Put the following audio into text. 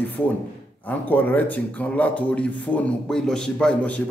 Fóònù, à ń correct nǹkan látòrí fóònù pé lọ ṣe báyìí, lọ ṣe.